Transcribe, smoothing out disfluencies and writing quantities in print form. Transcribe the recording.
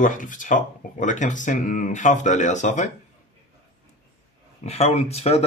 واحد الفتحة، ولكن خصني نحافظ عليها. صافي، نحاول نتفادى.